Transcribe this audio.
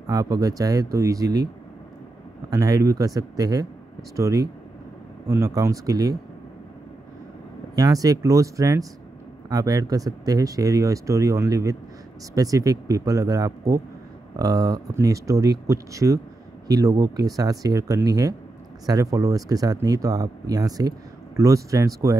आप अगर चाहे तो इजीली अनहाइड भी कर सकते हैं स्टोरी उन अकाउंट्स के लिए। यहाँ से क्लोज फ्रेंड्स आप ऐड कर सकते हैं, share your story only with specific people. अगर आपको अपनी स्टोरी कुछ ही लोगों के साथ शेयर करनी है, सारे फॉलोअर्स के साथ नहीं, तो आप यहाँ से क्लोज फ्रेंड्स को।